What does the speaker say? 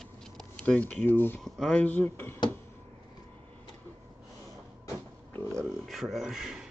Thank you, Isaac. Throw that in the trash.